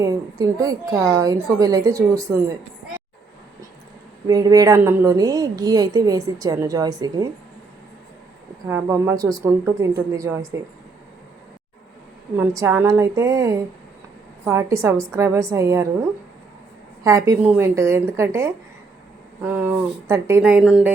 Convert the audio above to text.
తింటూ ఇక ఇన్ఫోబెల్ అయితే చూస్తుంది. వేడి వేడి అన్నంలోని గీ అయితే వేసి ఇచ్చాను జాయ్సీకి. ఇక బొమ్మలు చూసుకుంటూ తింటుంది జాయ్సీ. మన ఛానల్ అయితే 40 సబ్స్క్రైబర్స్ అయ్యారు. హ్యాపీ మూమెంట్, ఎందుకంటే 39 ఉండే.